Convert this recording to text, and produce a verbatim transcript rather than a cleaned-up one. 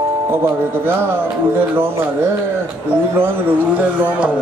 ဟုတ်ပါပြီခင်ဗျာဦးလည်းလွမ်းပါတယ်ဒီလွမ်းကလေးဦးလည်းလွမ်းပါတယ်။